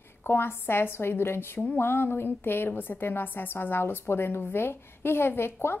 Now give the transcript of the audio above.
Com acesso aí durante um ano inteiro, você tendo acesso às aulas, podendo ver e rever quantas